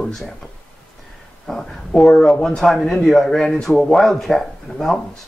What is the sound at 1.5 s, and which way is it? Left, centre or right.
Speech, centre.